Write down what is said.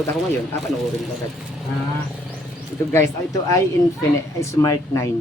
Ako ngayon, panoorin ko agad. Ito guys, ito ay Infinix, ay Smart 9.